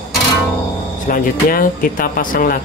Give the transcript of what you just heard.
Selanjutnya kita pasang lagi.